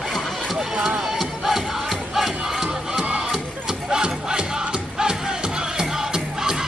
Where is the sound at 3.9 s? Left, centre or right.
Centre.